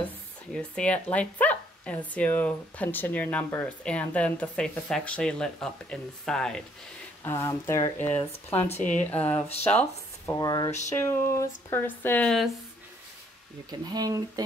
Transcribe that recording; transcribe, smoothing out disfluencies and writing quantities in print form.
You see it lights up as you punch in your numbers, and then the safe is actually lit up inside. There is plenty of shelves for shoes, purses. You can hang things.